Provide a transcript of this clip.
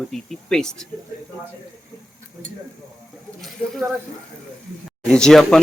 होती ती पेस्ट. ही जी आपण.